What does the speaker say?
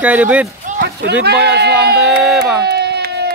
កេដេវីតមួយអត់ឆ្លងទេបាទ។